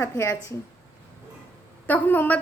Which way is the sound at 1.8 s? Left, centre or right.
Left.